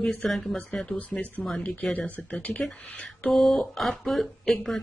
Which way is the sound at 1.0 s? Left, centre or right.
Left.